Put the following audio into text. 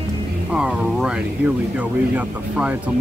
Alrighty, here we go. We've got the fried tamale.